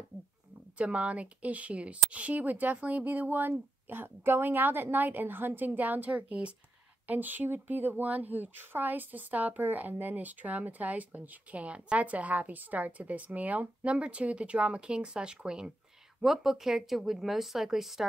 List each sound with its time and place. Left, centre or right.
0.7 s a woman's voice: right; by 18.0 s centre